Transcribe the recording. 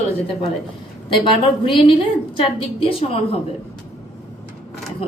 যেতে পারে, তাই বারবার ঘুরিয়ে নিলে চারদিক দিয়ে সমান হবে। এখন।